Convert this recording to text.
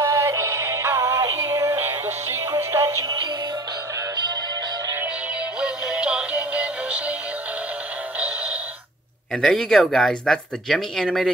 I hear the secrets that you keep when you're talking in your sleep. And there you go, guys. That's the Gemmy Animated